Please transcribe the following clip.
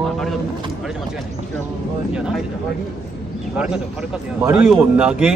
あれだと思う。あれで間違いない。いや、なんでだよ。マリオ投げ。